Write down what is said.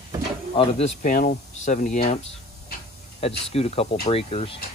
Out of this panel, 70 amps. Had to scoot a couple breakers.